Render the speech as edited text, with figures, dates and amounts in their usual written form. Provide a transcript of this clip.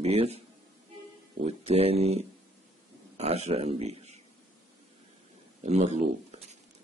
أمبير والتاني 10 أمبير. المطلوب.